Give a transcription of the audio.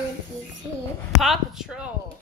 Paw Patrol.